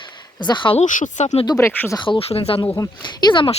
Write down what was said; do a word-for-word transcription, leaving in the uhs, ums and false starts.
За халошу цапнуть. Добре, якщо за халошу, не за ногу. І за машину.